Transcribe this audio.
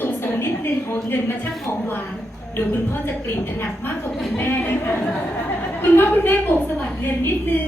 สูงๆนิดนึงโหเงินมาช่างหอมหวานดูคุณพ่อจะกลิ่นถนัดมากกว่าคุณแม่นะคะ คุณพ่อคุณแม่โบกสวัสดเงินนิดนึง